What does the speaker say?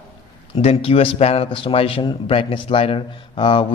Then QS panel customization, brightness slider.